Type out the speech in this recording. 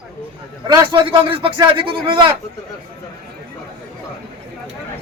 राष्ट्रवादी काँग्रेस पक्ष अधिकृत उमेदवार.